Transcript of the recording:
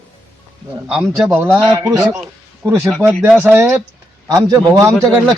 आमच्या भाऊला कृषी पद द्या साहेब. आमचे भाऊ आमच्याकडे.